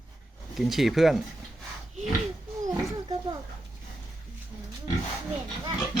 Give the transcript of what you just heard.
กินฉี่เพื่อน โอ้โหสกปรก เหม็นอะ